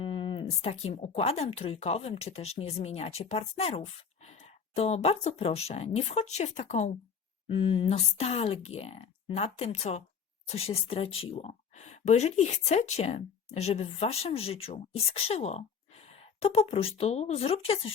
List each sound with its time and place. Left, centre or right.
0.0 s speech: left